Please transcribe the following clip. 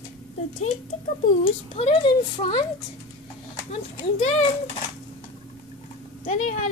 They take the caboose, put it in front, and then they had.